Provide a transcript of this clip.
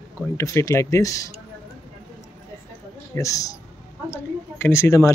Going to fit like this. Yes, can you see the margin?